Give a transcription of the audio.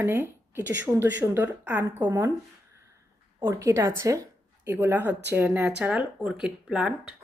এখানে কিছু সুন্দর সুন্দর আনকমন অর্কিড আছে। এগুলা হচ্ছে natural orchid plant.